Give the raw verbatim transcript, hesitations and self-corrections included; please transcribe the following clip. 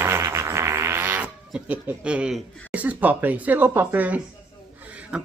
This is Poppy. Say hello, Poppy. And